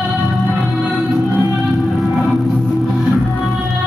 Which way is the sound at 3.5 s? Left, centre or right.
Centre.